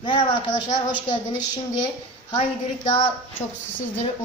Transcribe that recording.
Merhaba arkadaşlar, hoş geldiniz. Şimdi hangi delik daha çok sızdırır?